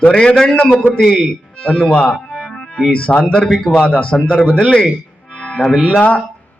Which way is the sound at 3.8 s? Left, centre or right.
Left.